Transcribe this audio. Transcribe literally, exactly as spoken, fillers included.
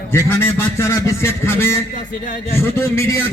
যেখানে বাচ্চারা বিস্কিট খাবে, শুধু মিডিয়া।